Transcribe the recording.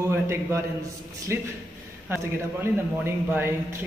Go and take bath and sleep. I have to get up early in the morning by 3.